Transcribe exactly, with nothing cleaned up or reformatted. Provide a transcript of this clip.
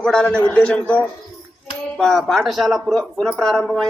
పడాలనే ఉద్దేశంతో పా- పాఠశాల పునఃప్రారంభమైన.